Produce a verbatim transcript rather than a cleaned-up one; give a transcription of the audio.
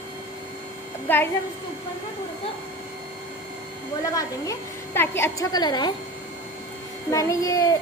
अब गाइस हम इसके ऊपर ना थोड़ा सा वो लगा देंगे ताकि अच्छा कलर आए। मैंने ये।